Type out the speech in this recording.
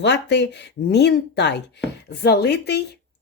Звати Мінтай, залитий.